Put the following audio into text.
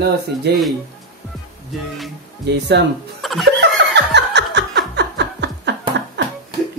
Si Jay. J. Jay Sam.